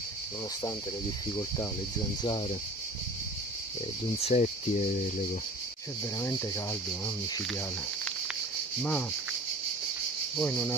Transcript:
Nonostante le difficoltà, le zanzare, gli insetti e le cose. C'è veramente caldo, micidiale. Ma voi non